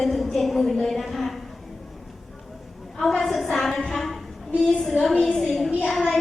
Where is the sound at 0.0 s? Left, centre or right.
Centre.